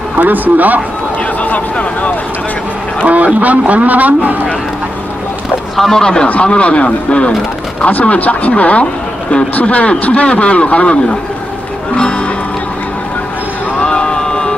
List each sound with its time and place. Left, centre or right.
0.2 s speech: right
1.4 s a sound: left
3.3 s a man's voice: right
5.8 s speech: centre
6.2 s a man's voice: left
11.9 s music: left
13.7 s a sound: left